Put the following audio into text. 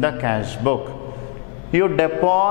The cash book. You deposit.